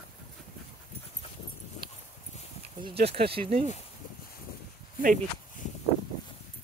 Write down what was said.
Is it just because she's new? Maybe.